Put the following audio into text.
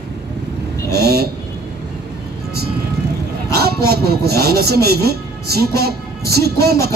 Hapo hapo uko sawa. Inasema hivi, si kwamba.